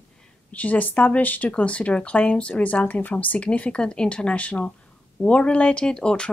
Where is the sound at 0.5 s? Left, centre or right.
Left.